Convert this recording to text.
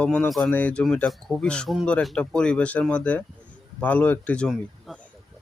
মনে করেন এই জমিটা খুবই সুন্দর একটা পরিবেশের মধ্যে ভালো একটি জমি।